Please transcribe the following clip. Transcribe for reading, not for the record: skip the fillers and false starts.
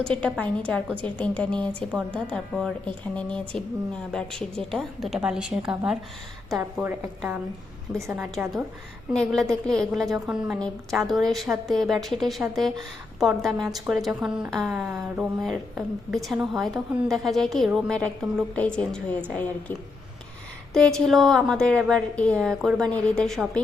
কুচিরটা পাইনি, 4 কুচির 3টা নিয়েছি পর্দা। তারপর এখানে নিয়েছি বেডশিট, যেটা দুটা বালিশের কাভার, তারপর একটা বিছানার চাদর। মানে এগুলো দেখলে, এগুলো যখন মানে চাদরের সাথে বেডশিটের সাথে পর্দা ম্যাচ করে যখন রুমের বিছানো হয়, তখন দেখা যায় কি রুমের একদম লুকটাই চেঞ্জ হয়ে যায় আর কি। তো এই ছিল আমাদের এবার কোরবানির ঈদের শপিং।